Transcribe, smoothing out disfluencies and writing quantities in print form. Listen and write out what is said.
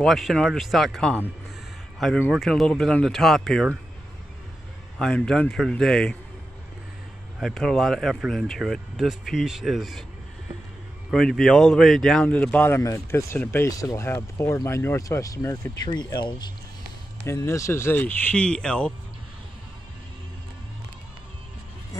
WashingtonArtist.com. I've been working a little bit on the top here. I am done for today. I put a lot of effort into it. This piece is going to be all the way down to the bottom, and it fits in a base. It'll have four of my Northwest American tree elves. And this is a she elf.